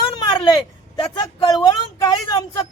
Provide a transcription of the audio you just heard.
मारलंय, त्याचं कळवळून काळीज आमचं.